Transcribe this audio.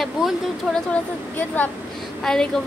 बूंद थोड़ा थोड़ा सा गिर रहा पानी का।